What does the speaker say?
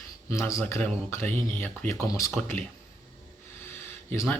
Нас закрили в Україні, як в якомусь котлі. І знаєте,